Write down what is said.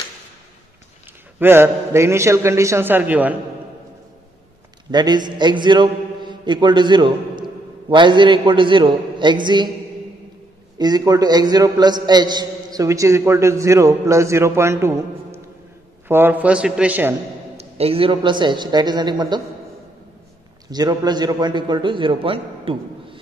Where the initial conditions are given, that is x0 equal to 0, y0 equal to 0, xz is equal to x0 plus h, so which is equal to 0 plus 0.2 for first iteration, x0 plus h, that is nothing but the 0 plus 0.2 equal to 0.2.